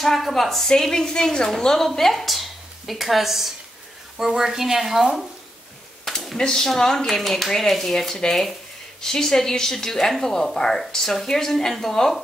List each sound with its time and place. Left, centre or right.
0.0 s a woman's voice: centre
0.7 s a woman's voice: centre
6.0 s a sound: centre
6.3 s a woman's voice: centre